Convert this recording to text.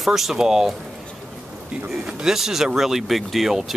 First of all, this is a really big deal to